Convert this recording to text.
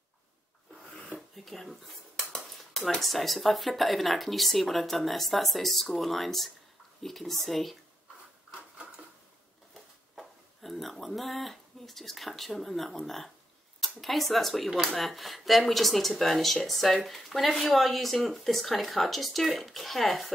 Again, like so. So if I flip it over now, can you see what I've done there? So that's those score lines you can see. And that one there, you just catch them, and that one there. Okay, so that's what you want there. Then we just need to burnish it. So whenever you are using this kind of card, just do it carefully.